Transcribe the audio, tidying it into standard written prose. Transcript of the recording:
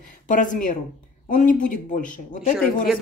По размеру. Он не будет больше. Вот это его Еще раз, где